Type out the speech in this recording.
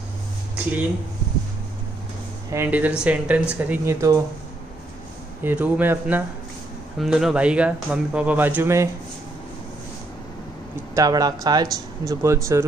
Clean. And इधर से entrance करेंगे तो ये रूम है अपना, हम दोनों भाई का, मम्मी पापा बाजू में। इतना बड़ा कांच जो बहुत ज़रूरी।